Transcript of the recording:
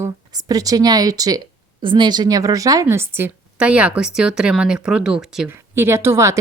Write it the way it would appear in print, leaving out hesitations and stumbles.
спричиняючи зниження врожайності та якості отриманих продуктів, і рятувати.